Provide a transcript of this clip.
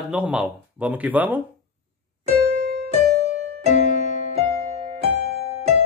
Normal. Vamos que vamos?